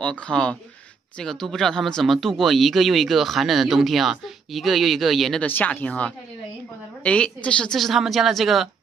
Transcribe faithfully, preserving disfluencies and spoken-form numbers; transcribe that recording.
我靠，这个都不知道他们怎么度过一个又一个寒冷的冬天啊，一个又一个炎热的夏天哈。哎，这是这是他们家的这个。